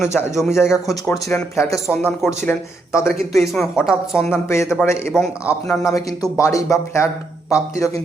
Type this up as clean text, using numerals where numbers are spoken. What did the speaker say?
জমি জায়গা খোঁজ করছিলেন, ফ্ল্যাটের সন্ধান করছিলেন, তাদের কিন্তু এই সময় হঠাৎ সন্ধান পেয়ে যেতে পারে এবং আপনার নামে কিন্তু বাড়ি বা ফ্ল্যাট প্রাপ্তিরও কিন্তু।